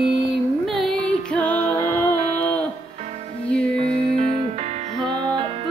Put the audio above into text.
Maker, you heart.